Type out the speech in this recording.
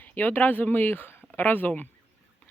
І одразу ми їх разом.